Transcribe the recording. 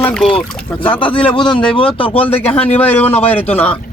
লাগবো। জাতা দিলে বুঝন যাইবো তোর কল দেখে হানি বাইরে না বাইরে তো না।